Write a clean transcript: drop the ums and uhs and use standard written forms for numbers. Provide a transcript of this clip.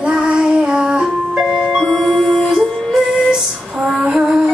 Liar, who's in this world?